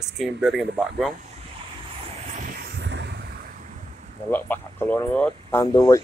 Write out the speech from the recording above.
Scheme building in the background. I look back at Kelowna Road and the right.